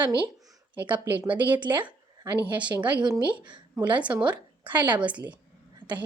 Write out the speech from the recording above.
मी एका प्लेटमध्ये घेतल्या आणि ह्या शेंगा घेऊन मी मुलांसमोर खायला बसले. आता हे.